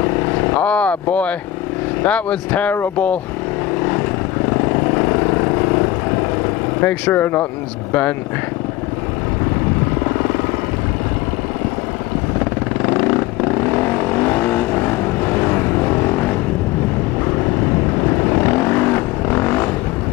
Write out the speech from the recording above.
Ah, boy, that was terrible. Make sure nothing's bent.